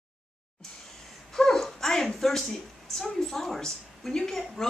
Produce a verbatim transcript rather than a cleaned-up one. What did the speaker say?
Whew, I am thirsty. So are you flowers. When you get